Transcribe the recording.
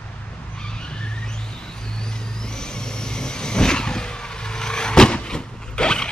(no speech)